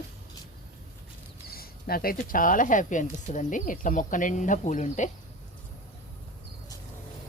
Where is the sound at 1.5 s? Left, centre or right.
Left.